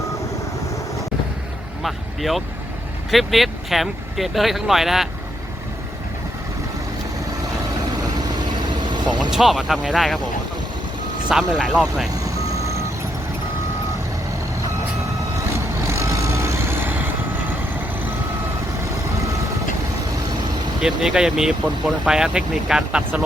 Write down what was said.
มาเดี๋ยว คลิปนี้แถม grader สักหน่อยนะฮะ ของมันชอบอะทำไงได้ครับผมต้อง ซ้ำหลายๆรอบหน่อย คลิปนี้ก็จะมีปนๆไปนะเทคนิคการตัดสโล